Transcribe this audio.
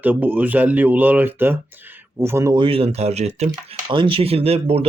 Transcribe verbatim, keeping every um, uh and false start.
Da bu özelliği olarak da bu fanı o yüzden tercih ettim. Aynı şekilde burada.